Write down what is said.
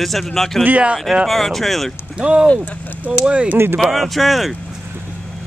Just have to knock on the door. I need to borrow a trailer. No! Go away. Borrow Need to borrow. a trailer.